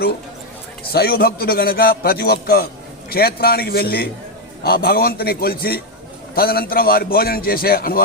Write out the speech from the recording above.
శైవ భక్తుడు గనక ప్రతి ఒక్క క్షేత్రానికి వెళ్ళి ఆ భగవంతుని కొలిచి తదనంతరం వారి భోజనం చేసే.